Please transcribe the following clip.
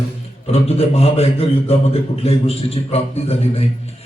परंतु त्या महाभयंकर युद्धामध्ये कुठल्याही गोष्टीची प्राप्ती झाली नाही.